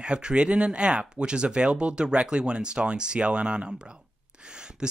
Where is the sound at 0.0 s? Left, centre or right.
Right.